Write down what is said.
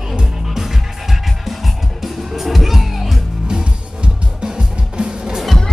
Lord.